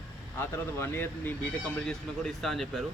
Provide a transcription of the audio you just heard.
ఆ తర్వాత 1 ఇయర్ మీ BTech complete చేసుకున్నా కూడా ఇస్తా అని చెప్పారు.